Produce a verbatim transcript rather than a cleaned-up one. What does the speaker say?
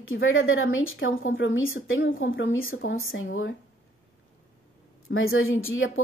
Que verdadeiramente quer um compromisso, tem um compromisso com o Senhor. Mas hoje em dia,